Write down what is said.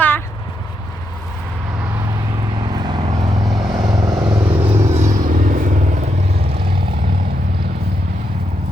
Pa.